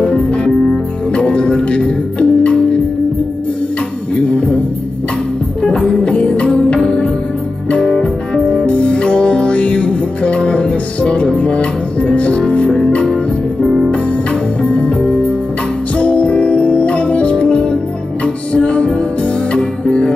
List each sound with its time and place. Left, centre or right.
0.4 s music: left
5.9 s music: left
6.2 s music: left
8.6 s music: left
13.0 s music: centre
14.6 s music: left
16.0 s music: left